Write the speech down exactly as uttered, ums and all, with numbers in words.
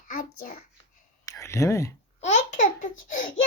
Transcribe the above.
Acı. Öyle mi? E köpük.